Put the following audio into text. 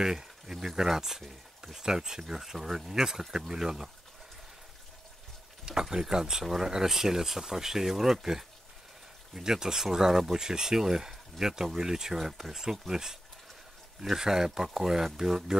Эмиграции. Представьте себе, что уже несколько миллионов африканцев расселятся по всей Европе, где-то служа рабочей силой, где-то увеличивая преступность, лишая покоя.